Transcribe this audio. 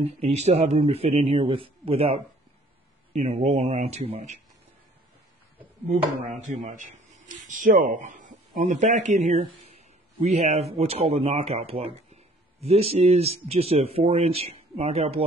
And you still have room to fit in here without, you know, rolling around too much, moving around too much. So on the back end here, we have what's called a knockout plug. This is just a 4-inch knockout plug.